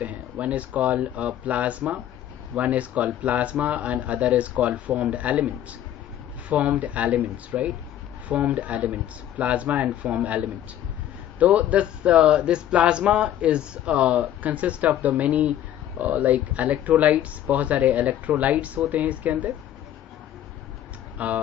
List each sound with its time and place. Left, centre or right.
0.0 s speech: right
6.5 s speech: right
21.2 s speech: right